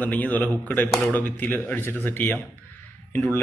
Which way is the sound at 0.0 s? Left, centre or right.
Left.